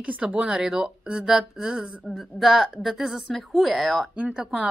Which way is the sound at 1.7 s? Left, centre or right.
Right.